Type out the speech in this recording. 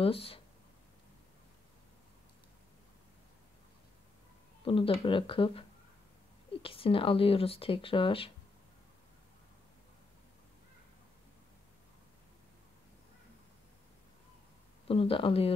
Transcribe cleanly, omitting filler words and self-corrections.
Bunu da bırakıp ikisini alıyoruz tekrar. Bunu da alıyoruz.